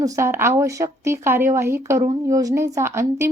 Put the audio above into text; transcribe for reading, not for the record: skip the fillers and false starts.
नुसार आवश्यक ती कार्यवाही करून योजनेचा अंतिम.